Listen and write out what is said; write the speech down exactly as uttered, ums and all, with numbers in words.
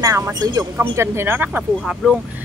Nào mà sử dụng công trình thì nó rất là phù hợp luôn.